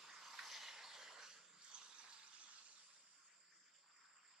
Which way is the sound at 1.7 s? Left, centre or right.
Right.